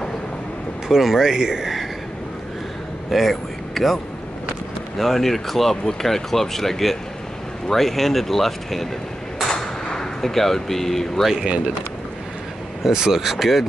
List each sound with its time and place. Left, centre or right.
0.8 s speech: centre
3.1 s speech: centre
9.5 s gunshot: centre
11.4 s speech: right
12.8 s speech: centre